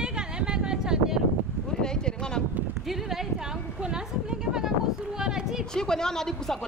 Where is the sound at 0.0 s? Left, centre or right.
Centre.